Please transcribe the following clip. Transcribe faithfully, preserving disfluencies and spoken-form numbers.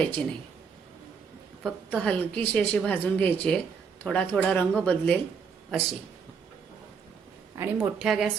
द्यायची नाही, फक्त हलकीशी अशी भाजून घ्यायची आहे, थोडा थोडा रंग बदलेल अशी. आणि मोठ्या गॅस.